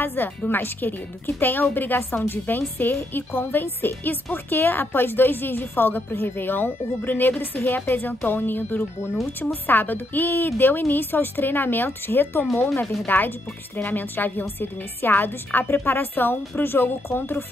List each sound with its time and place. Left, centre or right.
0.0 s speech: left